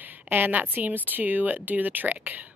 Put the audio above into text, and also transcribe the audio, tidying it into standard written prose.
And that seems to do the trick.